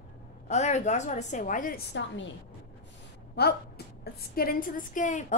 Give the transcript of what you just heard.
Oh, there we go. I was about to say, why did it stop me? Well, let's get into this game.